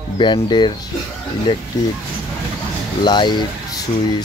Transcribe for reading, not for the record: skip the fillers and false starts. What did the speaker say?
ব্যান্ডের electric light switch.